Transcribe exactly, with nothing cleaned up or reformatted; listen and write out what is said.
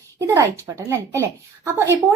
ഇത് right button അല്ലേ അല്ലേ അപ്പൊ എപ്പോഴും.